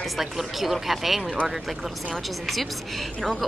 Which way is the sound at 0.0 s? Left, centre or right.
Centre.